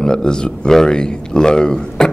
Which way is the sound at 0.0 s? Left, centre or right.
Centre.